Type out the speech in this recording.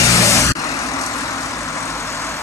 (no speech)